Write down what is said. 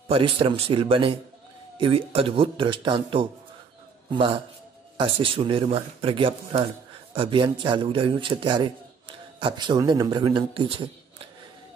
પરિશ્રમશીલ બને એવી અદ્ભુત દ્રષ્ટાંતોમાં આ શિશુ નિર્માણ પ્રજ્ઞા પુરાણ અભિયાન ચાલુ રહ્યું છે. ત્યારે આપ સૌને નમ્ર વિનંતી છે.